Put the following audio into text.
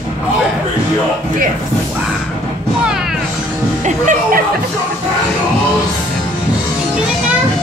Open your gifts. Wow. Blow out your candles. Do it now?